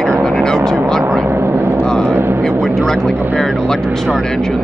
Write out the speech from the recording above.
Than an 0200. It when directly compared electric start engine.